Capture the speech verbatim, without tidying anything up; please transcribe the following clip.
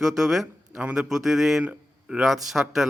করতে হবে? আমাদের প্রতিদিন রাত সাতটায়।